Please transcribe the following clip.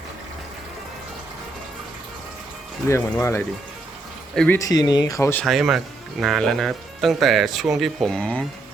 เรียกมันว่าอะไรดี ไอ้วิธีนี้เขาใช้มานานแล้วนะ ตั้งแต่ช่วงที่ผม